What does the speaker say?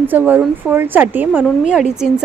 Inch वरून फोल्डसाठी म्हणून मी 2.5 inch.